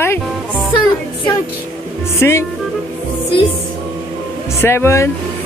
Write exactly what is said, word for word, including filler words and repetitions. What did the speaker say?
Cinq. Cinq. Six. Six. Seven.